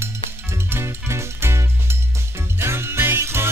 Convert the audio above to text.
Damay.